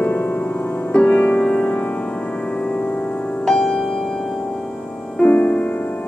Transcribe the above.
(no speech)